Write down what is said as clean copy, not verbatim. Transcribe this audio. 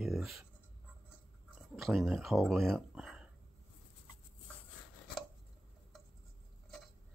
Yes, clean that hole out.